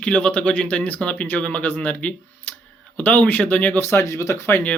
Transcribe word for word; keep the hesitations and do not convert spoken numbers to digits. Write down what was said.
kilowatogodzin ten niskonapięciowy magazyn energii. Udało mi się do niego wsadzić, bo tak fajnie.